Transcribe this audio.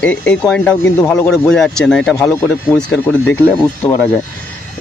এই কয়েনটাও কিন্তু ভালো করে বোঝা যাচ্ছে না, এটা ভালো করে পরিষ্কার করে দেখলে বুঝতে পারা যায়।